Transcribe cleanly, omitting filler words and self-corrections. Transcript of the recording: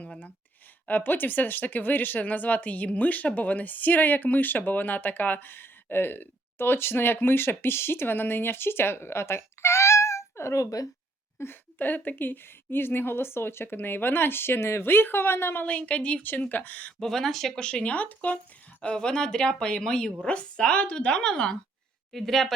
Вона. Потім все ж таки вирішили назвати її Миша, бо вона сіра, як миша, бо вона така точно як миша піщить, вона не нявчить, а так робить. Та такий ніжний голосочок у неї. Вона ще не вихована маленька дівчинка, бо вона ще кошенятко, вона дряпає мою розсаду, да, мала? Ти дряпаєш.